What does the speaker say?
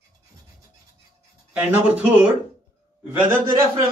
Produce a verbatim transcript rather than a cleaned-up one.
And number third, whether the reference.